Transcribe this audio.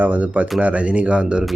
வந்து பார்த்திங்கன்னா ரஜினிகாந்த் அவர்கள்.